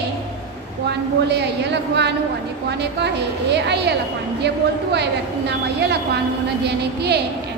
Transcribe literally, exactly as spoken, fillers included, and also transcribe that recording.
કોણ બોલે અહીંયા લખવાનું અને કોને કહે એ અહીંયા લખવાનું. જે બોલતું હોય એ વ્યક્તિનું નામ અહીંયા લખવાનું અને જેને કહે.